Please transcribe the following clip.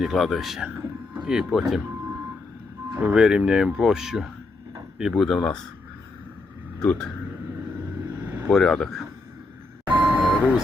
Кладовище. І потім вирівняємо площу, і буде в нас тут порядок.